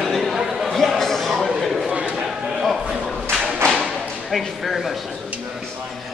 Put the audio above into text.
Yes. Oh. Thank you very much, sir.